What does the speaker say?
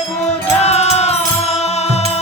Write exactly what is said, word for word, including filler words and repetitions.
বুঝা।